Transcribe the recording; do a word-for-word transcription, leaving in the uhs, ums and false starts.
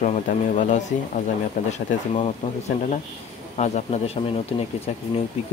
রহমতে আমিও ভালো আছি। আজ আমি আপনাদের সাথে আছি মোহাম্মদ হোসেন রানা। আজ আপনাদের সামনে নতুন একটি চাকরি নিয়োগ।